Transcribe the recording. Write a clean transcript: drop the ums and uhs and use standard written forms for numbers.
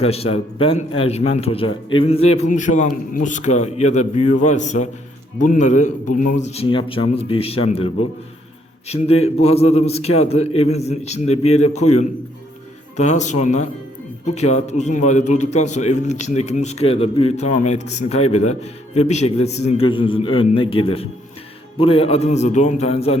Arkadaşlar, ben Ercüment Hoca. Evinize yapılmış olan muska ya da büyü varsa bunları bulmamız için yapacağımız bir işlemdir bu. Şimdi bu hazırladığımız kağıdı evinizin içinde bir yere koyun. Daha sonra bu kağıt uzun vade durduktan sonra evin içindeki muska ya da büyü tamamen etkisini kaybeder ve bir şekilde sizin gözünüzün önüne gelir. Buraya adınızı, doğum tarihinizi,